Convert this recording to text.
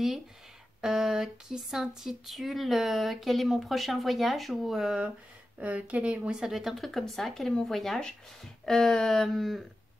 Qui s'intitule Quel est mon prochain voyage ou quel est, oui, ça doit être un truc comme ça, quel est mon voyage.